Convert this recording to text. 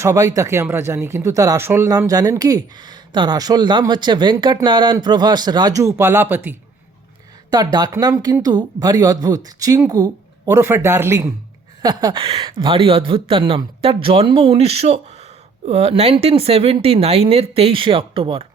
সবাই তাকে আমরা জানি, কিন্তু তার আসল নাম জানেন কি? তার আসল নাম হচ্ছে ভেঙ্কট নারায়ণ প্রভাস রাজু পালাপতি। তার ডাকনাম কিন্তু ভারী অদ্ভুত, চিঙ্কু ওরফে ডার্লিং। ভারী অদ্ভুত তার নাম। তার জন্ম 1979-এর 23শে অক্টোবর।